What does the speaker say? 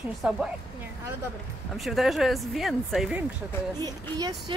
Niż Subway? Nie, ale dobry. A mi się wydaje, że jest więcej, większe to jest. I jest.